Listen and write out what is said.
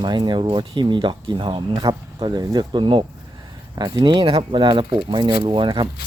ไม้แนวรั้วที่มีดอกกลิ่นหอมนะครับ ก็เลยเลือกต้นโมก ทีนี้นะครับเวลาเราปลูกไม้แนวรั้วนะครับ